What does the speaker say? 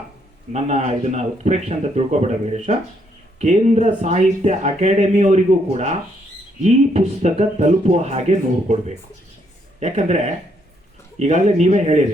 ನನ್ನ ಇದನ್ನು ಉತ್ಪ್ರೇಕ್ಷೆ ಅಂತ ತಿಳ್ಕೊಬೇಡ ವೀರೇಶ, ಕೇಂದ್ರ ಸಾಹಿತ್ಯ ಅಕಾಡೆಮಿಯವರಿಗೂ ಕೂಡ ಈ ಪುಸ್ತಕ ತಲುಪುವ ಹಾಗೆ ನೋಡ್ಕೊಳ್ಬೇಕು. ಯಾಕಂದರೆ ಈಗಾಗಲೇ ನೀವೇ ಹೇಳಿರಿ.